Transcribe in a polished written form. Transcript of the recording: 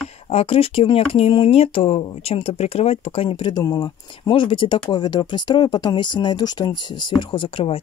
А крышки у меня к нему нету, чем-то прикрывать пока не придумала. Может быть, и такое ведро пристрою потом, если найду что-нибудь сверху закрывать.